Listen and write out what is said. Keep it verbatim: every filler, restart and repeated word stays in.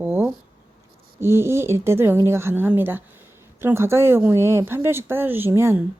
이, 이일 때도 영, 일, 이가 가능합니다. 그럼 각각의 경우에 판별식 따져주시면.